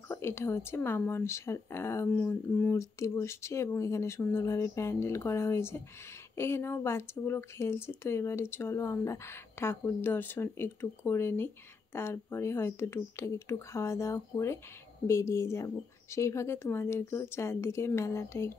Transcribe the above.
এটা হচ্ছে মা মনসার মূর্তি বসছে এবং এখানে সুন্দরভাবে প্যান্ডেল করা হয়েছে। এখানেও বাচ্চাগুলো খেলছে। তো এবারে চলো আমরা ঠাকুর দর্শন একটু করে নিই, তারপরে হয়তো টুকটাক একটু খাওয়া দাওয়া করে বেরিয়ে যাব। সেই ফাঁকে তোমাদেরকেও চারদিকে মেলাটা।